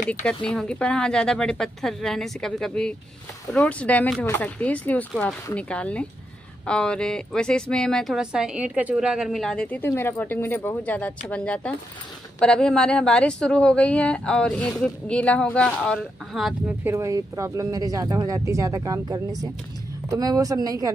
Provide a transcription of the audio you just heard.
दिक्कत नहीं होगी। पर हाँ, ज़्यादा बड़े पत्थर रहने से कभी कभी रूट्स डैमेज हो सकती है, इसलिए उसको आप निकाल लें। और वैसे इसमें मैं थोड़ा सा ईंट का चूरा अगर मिला देती तो मेरा पॉटिंग मीडिया बहुत ज़्यादा अच्छा बन जाता। पर अभी हमारे यहाँ बारिश शुरू हो गई है और ईंट भी गीला होगा और हाथ में फिर वही प्रॉब्लम मेरे ज़्यादा हो जाती है ज़्यादा काम करने से, तो मैं वो सब नहीं कर।